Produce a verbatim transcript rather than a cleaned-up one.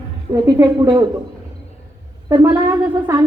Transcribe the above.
तिथे पुढे होतो. तर मला जसं सांग.